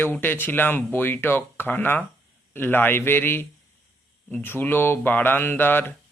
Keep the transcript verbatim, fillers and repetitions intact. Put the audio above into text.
উঠেছিলাম বৈঠকখানা, লাইব্রেরি, ঝুলো বারান্দার।